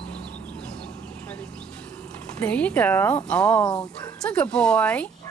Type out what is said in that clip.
There you go. Oh, it's a good boy.